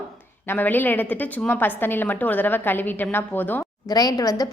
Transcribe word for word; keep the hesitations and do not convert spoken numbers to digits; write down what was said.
நம்ம வெளியில் எடுத்துகிட்டு சும்மா பச்சை தண்ணியில் மட்டும் ஒரு தடவை கழுவிட்டோம்னா போதும். கிரைண்டர் வந்து.